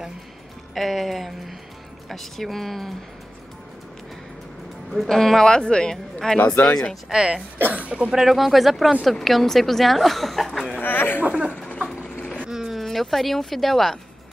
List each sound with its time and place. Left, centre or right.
0.7 s a woman's voice: centre
4.9 s speech: centre
6.6 s speech: left
7.1 s speech: centre
7.5 s speech: right
8.1 s a woman's voice: centre
10.8 s a sound: left
11.2 s speech: right
11.9 s a sound: centre
12.4 s vehicle: centre
12.7 s speech: centre